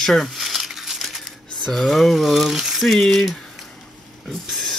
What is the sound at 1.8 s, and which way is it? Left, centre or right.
Speech, centre.